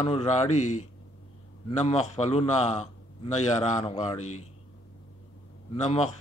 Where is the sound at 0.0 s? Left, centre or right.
Centre.